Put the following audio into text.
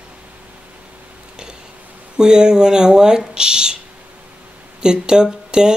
We are gonna watch the top 10.